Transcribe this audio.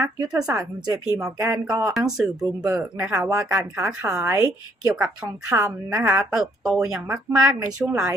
นักยุทธศาสตร์ของ JP Morgan ก็อ้างสื่อ Bloomberg นะคะว่าการค้าขายเกี่ยวกับทองคำนะคะเติบโตอย่างมาก ๆ ในช่วงหลาย